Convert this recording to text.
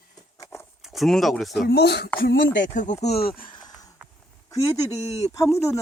굶는다고 그랬어. 굶은데 그거 그 애들이 파묻어.